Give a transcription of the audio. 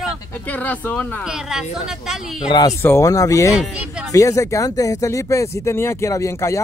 Es que razona. Que razona tal y Razona bien. Sí, pero Fíjese que antes este Lipe sí tenía que era bien callado.